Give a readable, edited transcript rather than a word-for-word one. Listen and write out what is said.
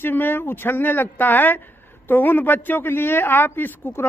में उछलने लगता है, तो उन बच्चों के लिए आप इस।